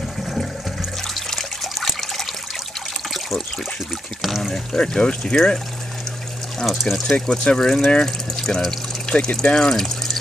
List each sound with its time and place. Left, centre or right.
1.3 s water: centre
4.2 s speech: centre
4.7 s speech: centre
6.6 s speech: centre
7.2 s speech: centre